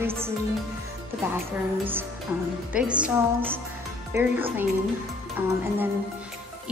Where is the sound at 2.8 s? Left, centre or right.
Centre.